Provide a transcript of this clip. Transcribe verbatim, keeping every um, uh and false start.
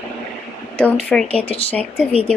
Don't forget to check the video.